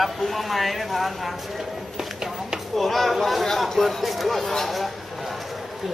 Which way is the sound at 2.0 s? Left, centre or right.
Centre.